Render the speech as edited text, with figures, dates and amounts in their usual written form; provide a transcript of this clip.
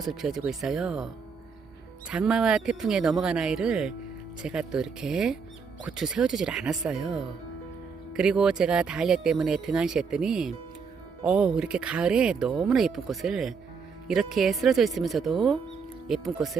꽃을 피워주고 있어요. 장마와 태풍에 넘어간 아이를 제가 또 이렇게 고추 세워주질 않았어요. 그리고 제가 다알리아 때문에 등한시했더니 이렇게 가을에 너무나 예쁜 꽃을 이렇게 쓰러져 있으면서도 예쁜 꽃을.